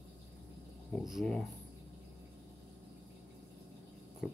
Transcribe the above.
Уже, как